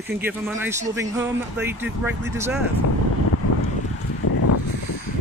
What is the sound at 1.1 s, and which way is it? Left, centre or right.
Speech, centre.